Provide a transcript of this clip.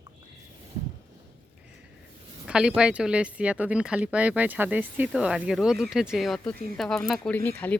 খালি পায়ে চলে এসেছি, এতদিন খালি পায়ে পায়ে ছাদে এসেছি তো, আজকে রোদ উঠেছে, অত চিন্তা ভাবনা করিনি, খালি।